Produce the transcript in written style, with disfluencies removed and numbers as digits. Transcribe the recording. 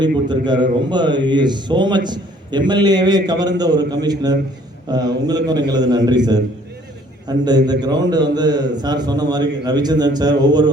கொடுத்துருக்காரு. ரொம்ப so much எம்எல்ஏவே கவர்ந்த ஒரு கமிஷனர். உங்களுக்கும் எங்களது நன்றி சார். அண்டு இந்த கிரவுண்டு வந்து சார் சொன்ன மாதிரி ரவிச்சந்திரன் சார் ஒவ்வொரு